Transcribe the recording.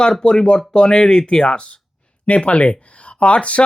পরিবর্তনের ইতিহাস নেপালে। 8